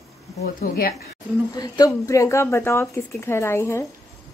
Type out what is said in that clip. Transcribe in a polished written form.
बहुत हो गया। तो प्रियंका बताओ आप किसके घर आई हैं?